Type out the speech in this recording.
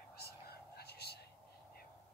As you say, it.